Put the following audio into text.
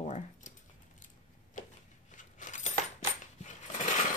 Four.